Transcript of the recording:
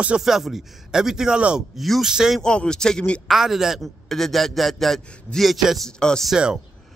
Officer Pfefferle, everything I love, you same officer was taking me out of that DHS cell.